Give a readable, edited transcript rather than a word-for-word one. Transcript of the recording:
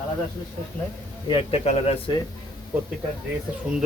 Colour আসলে শেষ নাই। এই একটা কালার আছে, প্রত্যেকটা ড্রেস সুন্দর।